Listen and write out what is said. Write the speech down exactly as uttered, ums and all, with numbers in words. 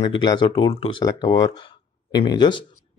Magnetic lasso tool to select our images.